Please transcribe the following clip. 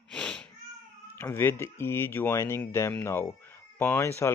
With E joining them now. 5 साल।